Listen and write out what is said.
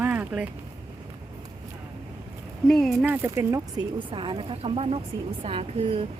มากเลย นี่น่าจะเป็นนกสีอุสานะคะคำว่านกสีอุสาคือ